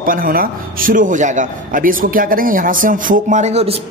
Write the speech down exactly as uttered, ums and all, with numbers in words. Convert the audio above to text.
Open होना शुरू हो जाएगा। अभी इसको क्या करेंगे, यहाँ से हम फूंक मारेंगे और इस।